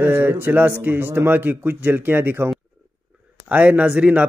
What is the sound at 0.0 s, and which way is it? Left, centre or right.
A man's voice, right.